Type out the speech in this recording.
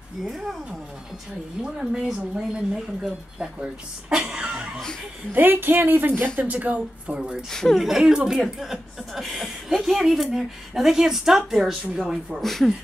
Yeah. I tell you, you want to amaze a layman, make them go backwards. They can't even get them to go forward. They will be amazed. They can't even there. Now they can't stop theirs from going forward.